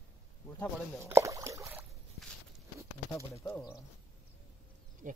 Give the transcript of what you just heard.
उल्टा पड़े। उल्टा पड़े तो।